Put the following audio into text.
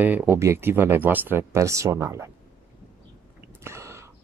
Obiectivele voastre personale.